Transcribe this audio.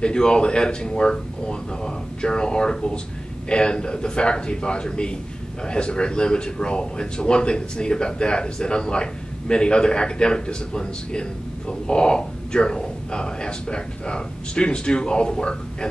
They do all the editing work on the journal articles, and the faculty advisor, me, has a very limited role. And so one thing that's neat about that is that unlike many other academic disciplines in the law journal aspect, students do all the work, and